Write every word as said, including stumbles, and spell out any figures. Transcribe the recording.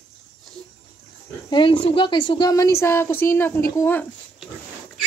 Ayan, suga kay suga man ni sa kusina kung gikuha.